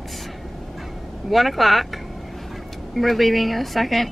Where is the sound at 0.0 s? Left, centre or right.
Centre.